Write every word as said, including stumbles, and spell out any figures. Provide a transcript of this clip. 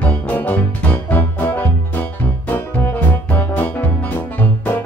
(no speech)